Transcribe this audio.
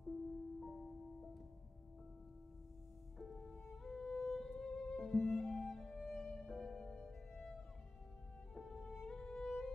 (no speech)